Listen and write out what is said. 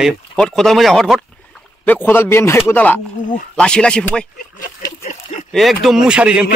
हर खदाल मोजां हर हर बे खदाल बेनबाय खदाला लासै लासै फंबाय एकदम मुसारिजों।